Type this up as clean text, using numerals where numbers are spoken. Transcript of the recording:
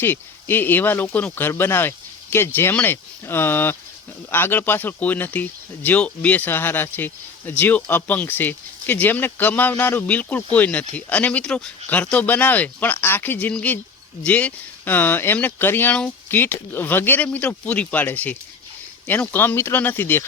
છે એ એવા લોકોનું ઘર બનાવે કે જેમણે આગળ પાછળ કોઈ નથી, જેઓ બે સહારા છે, જેઓ અપંગ છે, કે જેમને કમાવનારું બિલકુલ કોઈ નથી. અને મિત્રો, ઘર તો બનાવે પણ આખી જિંદગી જે એમને કરિયાણું, કીટ વગેરે મિત્રો પૂરી પાડે છે, એનું કામ મિત્રો નથી દેખાતું.